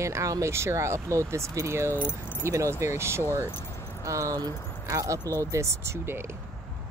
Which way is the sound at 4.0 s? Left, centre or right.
Right.